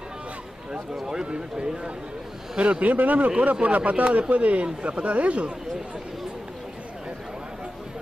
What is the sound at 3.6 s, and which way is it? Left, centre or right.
Speech, right.